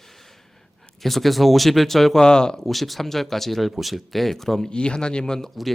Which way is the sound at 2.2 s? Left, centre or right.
Centre.